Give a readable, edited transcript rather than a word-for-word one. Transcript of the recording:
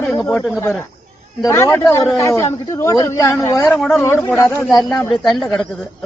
இங்க போட்டு இங்க பாரு, இந்த ரோட்டை ஒரு சாணு உயரம் கூட ரோடு போடாத, அந்த எல்லாம் அப்படியே தண்ணில கிடக்குது.